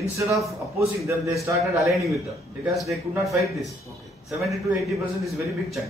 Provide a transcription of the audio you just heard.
Instead of opposing them, they started aligning with them because they could not fight this. 70 to 80% is very big chunk.